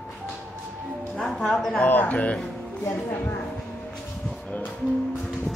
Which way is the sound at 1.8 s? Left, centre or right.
Left.